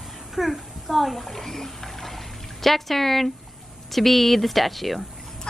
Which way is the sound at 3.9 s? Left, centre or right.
Centre.